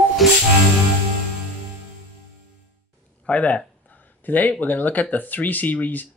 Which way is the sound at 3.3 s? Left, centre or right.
Left.